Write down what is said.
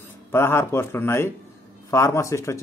16 పోస్టులు ఉన్నాయి. ఫార్మసిస్ట్.